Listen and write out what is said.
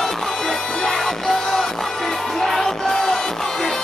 Pump it louder, pump it louder, pump it.